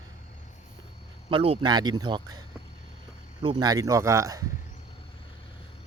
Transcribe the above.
มาลูบหน้าดินออก ลูบหน้าดินออกอะ